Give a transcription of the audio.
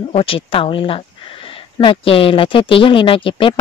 ua tsis taus li lawm. No ces lawv thiaj tias yog li no ces peb